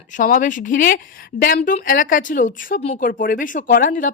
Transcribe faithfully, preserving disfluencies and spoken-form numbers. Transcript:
সমাবেশ ঘিরে ড্যামডুম এলাকায় ছিল উৎসব মুখর পরিবেশ ও কড়া নিরাপত্তা।